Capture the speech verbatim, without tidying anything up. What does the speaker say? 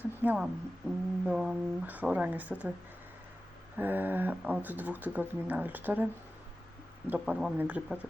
Miałam, byłam chora niestety e, od dwóch tygodni na L cztery. Dopadła mnie grypa.